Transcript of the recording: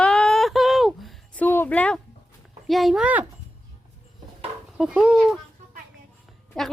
วสูบแล้ว ใหญ่มาก โอ้โห อยาก